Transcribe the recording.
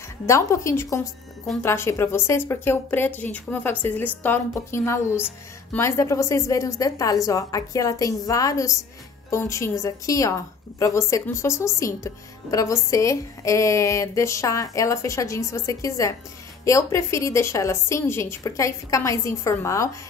Dá um pouquinho de contraste aí pra vocês, porque o preto, gente, como eu falei pra vocês, ele estoura um pouquinho na luz. Mas dá pra vocês verem os detalhes, ó. Aqui ela tem vários pontinhos aqui, ó, pra você, como se fosse um cinto, pra você deixar ela fechadinha se você quiser. Eu preferi deixar ela assim, gente, porque aí fica mais informal.